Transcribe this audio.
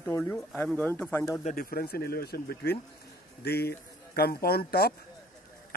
Told you, I am going to find out the difference in elevation between the compound top.